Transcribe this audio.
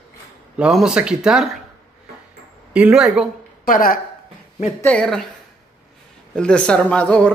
La vamos a quitar y luego para meter el desarmador.